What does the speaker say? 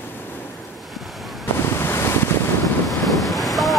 (no speech)